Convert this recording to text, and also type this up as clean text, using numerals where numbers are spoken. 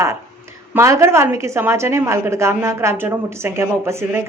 માલગઢ વાલ્મીકી સમાજ અને માલગઢ ગામના ગ્રામજનો મોટી સંખ્યામાં ઉપસ્થિત રહી.